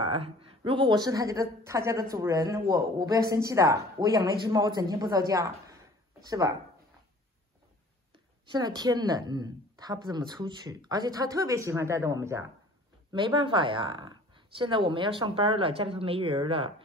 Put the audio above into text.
如果我是他家的主人，我不要生气的。我养了一只猫，整天不着家，是吧？现在天冷，它不怎么出去，而且它特别喜欢待在我们家，没办法呀。现在我们要上班了，家里头没人了。